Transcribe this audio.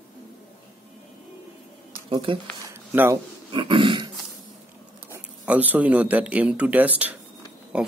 Okay, now also you know that M2 dash of